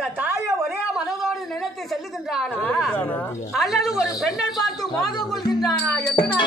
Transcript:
தாயை ஒரே மனதோடு நினைத்து செல்லுகின்றானா அல்லது ஒரு பெண்ணை பார்த்து மோகம் கொள்கின்றானா என்று நான்.